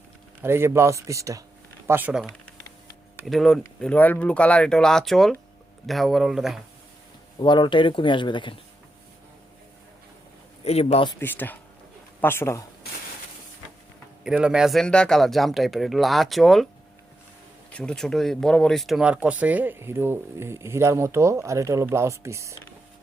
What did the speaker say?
আর এই যে ব্লাউজ পিসটা 500 টাকা। এটা হলো royal blue colour, এটা হলো আঁচল। দেখা ওভারঅলটা, দেখা ওভারঅলটা এরকমই আসবে দেখেন। এই যে ব্লাউজ পিসটা 500 টাকা। এটা হলো ম্যাজেন্ডা কালার, জাম টাইপের। এটা হলো আঁচল, ছোট ছোট বড় বড় স্টোন ওয়ার্ক করছে হীরার মতো। আর এটা হলো ব্লাউজ পিস।